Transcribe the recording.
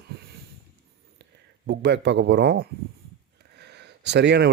Book back பார்க்க போகிறோம். சரியான.